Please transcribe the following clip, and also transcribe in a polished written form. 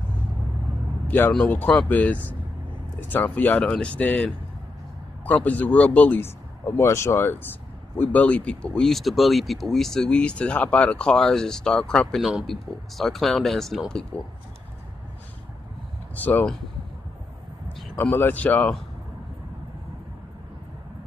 Y'all don't know what krump is. It's time for y'all to understand. Krump is the real bullies of martial arts. We bully people. We used to bully people. We used to hop out of cars and start crumping on people. Start clown dancing on people. So I'm gonna let y'all.